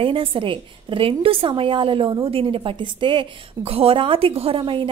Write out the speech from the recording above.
అయినా సరే రెండు సమయాలలోనూ దీనిని పఠిస్తే ఘోరాతి ఘోరమైన.